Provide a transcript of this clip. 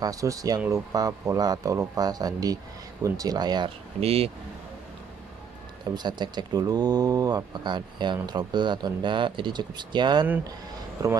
Kasus yang lupa pola atau lupa sandi kunci layar. Jadi kita bisa cek-cek dulu apakah ada yang trouble atau enggak. Jadi cukup sekian.